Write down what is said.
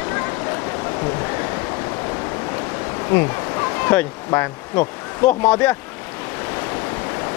ឃើញបាននោះមកទៀត។